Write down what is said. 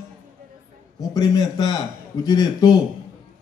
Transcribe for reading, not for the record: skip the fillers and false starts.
Cumprimentar o diretor.